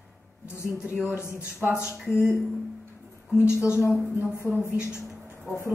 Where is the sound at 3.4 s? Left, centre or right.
Left.